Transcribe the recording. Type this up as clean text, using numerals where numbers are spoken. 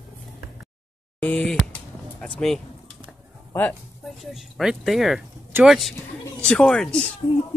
Me. That's me. What? Where's George? Right there. George! George!